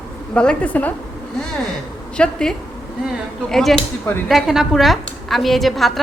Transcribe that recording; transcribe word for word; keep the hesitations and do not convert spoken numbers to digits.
ভালো লাগতেছে না? হ্যাঁ। সত্যি? হ্যাঁ, আমি তো এই যে ভাবতে পারি না। দেখেন আপুরা, আমি এই যে ভাত।